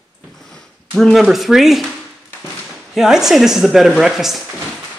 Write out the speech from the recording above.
Room number 3. Yeah, I'd say this is a bed and breakfast.